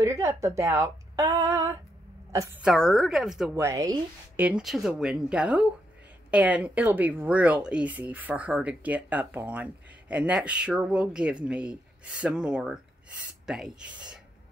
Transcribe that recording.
Put it up about a third of the way into the window, and it'll be real easy for her to get up on, and that sure will give me some more space.